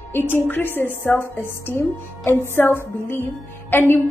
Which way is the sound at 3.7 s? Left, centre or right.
Left.